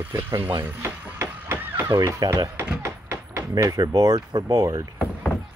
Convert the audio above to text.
Different lengths. So he's got to measure board for board.